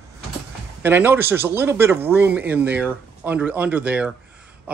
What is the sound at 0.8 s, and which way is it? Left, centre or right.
Speech, centre.